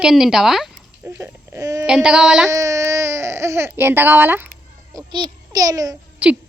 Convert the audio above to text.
Chicken తింటావా? ఎంత కావాలా? ఎంత కావాలా? చికెన్.